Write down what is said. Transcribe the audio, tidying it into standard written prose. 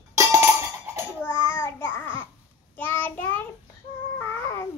Wow,